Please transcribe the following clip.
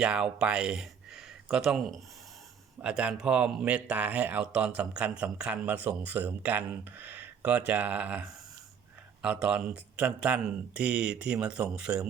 ยาวไป ก็ต้อง อาจารย์พ่อเมตตาให้เอาตอนสำคัญสำคัญมาส่งเสริมกัน ก็จะ เอาตอนสั้นๆที่มาส่งเสริม